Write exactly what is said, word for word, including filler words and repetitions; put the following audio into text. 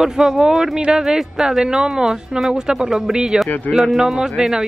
Por favor, mirad esta de gnomos. No me gusta por los brillos. Los Tío, tú y los gnomos, ¿eh? gnomos de Navidad.